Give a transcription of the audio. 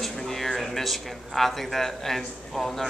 Freshman year in Michigan. I think that, and well, Notre